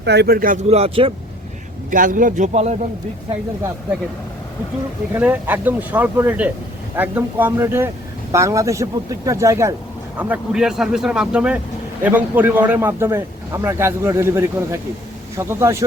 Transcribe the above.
টাইপের গাছগুলো আছে, গাছগুলো ঝোপালো এবং বিগ সাইজের গাছ। দেখেন প্রচুর এখানে একদম স্বল্প রেটে, একদম কম রেটে বাংলাদেশে প্রত্যেকটা জায়গায় আমরা কুরিয়ার সার্ভিসের মাধ্যমে এবং পরিবহনের মাধ্যমে আমরা গাছগুলো ডেলিভারি করে থাকি। সততার।